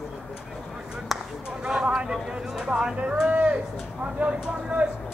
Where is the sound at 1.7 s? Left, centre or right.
Centre.